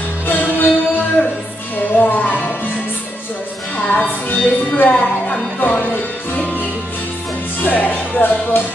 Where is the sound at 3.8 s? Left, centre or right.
Left.